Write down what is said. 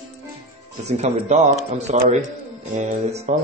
Doesn't come with dock, I'm sorry. And it's probably